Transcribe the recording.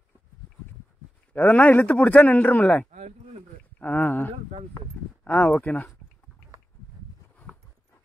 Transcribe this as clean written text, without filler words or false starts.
எதனா இழுத்து பிடிச்சா நின்றுமில்ல. ஆ ஆ ஓகேண்ணா.